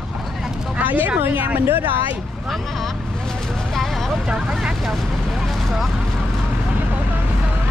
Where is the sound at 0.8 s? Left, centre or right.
Right.